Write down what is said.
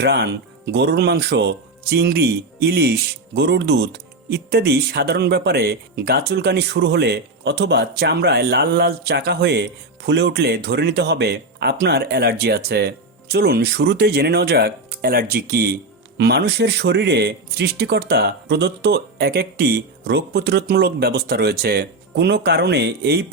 Run, গরুর মাংস, চিংড়ি, ইলিশ, গরুর দুধ ইত্যাদি সাধারণ ব্যাপারে গা চুলকানি শুরু হলে অথবা চামড়ায় লাল লাল চাকা হয়ে ফুলে উঠলে ধরে নিতে হবে আপনার অ্যালার্জি আছে। চলুন শুরুতেই জেনে নেওয়া যাক অ্যালার্জি কী। মানুষের শরীরে সৃষ্টিকর্তা প্রদত্ত এক একটি রোগ প্রতিরোধমূলক ব্যবস্থা রয়েছে। কোনো কারণে এই